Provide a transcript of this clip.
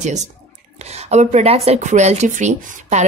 Our products are cruelty-free,